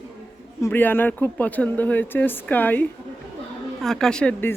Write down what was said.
ব্রিয়ানার খুব পছন্দ হয়েছে স্কাই, আকাশের।